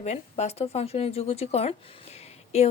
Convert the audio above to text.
বাস্তব ফাংশনের যোগজীকরণ। এ।